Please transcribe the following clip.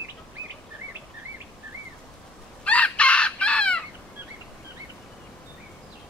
(no speech)